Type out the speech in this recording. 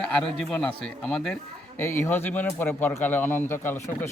আরও জীবন আছে আমাদের, এই ইহ জীবনের পরে পরকালে অনন্তকাল সুখ।